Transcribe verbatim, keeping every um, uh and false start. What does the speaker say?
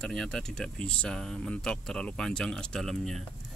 Ternyata tidak bisa, mentok terlalu panjang as dalamnya.